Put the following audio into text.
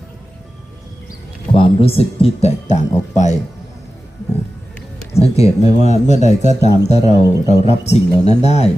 ความรู้สึกที่แตกต่างออกไป สังเกตไหมว่าเมื่อใดก็ตามถ้าเรารับสิ่งเหล่านั้นได้